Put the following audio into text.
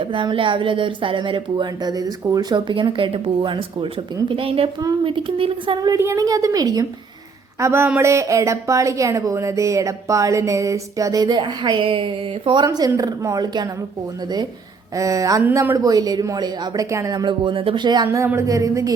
അപ്പോൾ നമ്മൾ രാവിലെ അതൊരു സ്ഥലം വരെ പോവാണ് കേട്ടോ. അതായത് സ്കൂൾ ഷോപ്പിങ്ങിനൊക്കെ ആയിട്ട് പോവുകയാണ്. സ്കൂൾ ഷോപ്പിംഗ്, പിന്നെ അതിന്റെ ഒപ്പം വീട്ടിലേക്ക് എന്തെങ്കിലും സാധനങ്ങൾ മേടിക്കുകയാണെങ്കിൽ അതും മേടിക്കും. അപ്പോൾ നമ്മൾ എടപ്പാളിക്കാണ് പോകുന്നത്. എടപ്പാൾ നെക്സ്റ്റ്, അതായത് ഫോറം സെൻറ്റർ മോളിലേക്കാണ് നമ്മൾ പോകുന്നത്. അന്ന് നമ്മൾ പോയില്ലേ ഒരു മോളിൽ, അവിടേക്കാണ് നമ്മൾ പോകുന്നത്. പക്ഷേ അന്ന് നമ്മൾ കയറിയത്.